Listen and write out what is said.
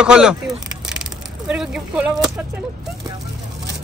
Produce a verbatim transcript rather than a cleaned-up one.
खोलो। मेरे को गिफ्ट खोला बहुत अच्छा लगता है।